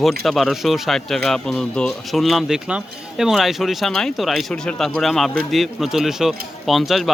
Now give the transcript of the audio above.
ভুট্টা 1260 টাকা পর্যন্ত শুনলাম, দেখলাম। এবং রাই সরিষা নাই, তো রাই সরিষার তারপরে আমি আপডেট দিই 3950।